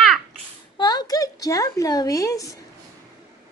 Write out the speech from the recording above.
Wow, good job, Lois.